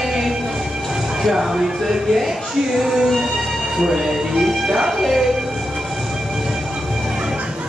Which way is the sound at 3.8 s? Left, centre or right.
Centre.